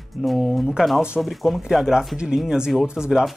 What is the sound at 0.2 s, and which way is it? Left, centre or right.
A man's voice, centre.